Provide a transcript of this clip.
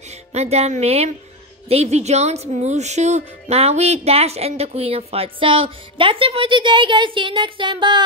Madame Mim, Davy Jones, Mushu, Maui, Dash, and the Queen of Hearts. So that's it for today, guys. See you next time. Bye!